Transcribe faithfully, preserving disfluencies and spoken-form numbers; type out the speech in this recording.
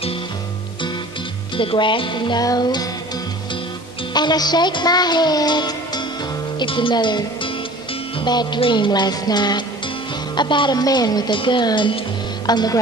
The grassy knoll, and I shake my head. It's another bad dream last night about a man with a gun on the ground.